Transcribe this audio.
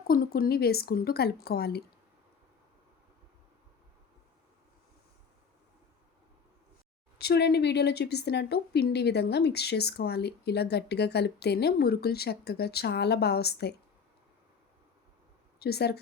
కొన్ని కొన్ని వేసుకుంటూ కలుపుకోవాలి. చూడండి, వీడియోలో చూపిస్తున్నట్టు పిండి విధంగా మిక్స్ చేసుకోవాలి. ఇలా గట్టిగా కలిపితేనే మురుకులు చక్కగా చాలా బాగా వస్తాయి. చూసారు.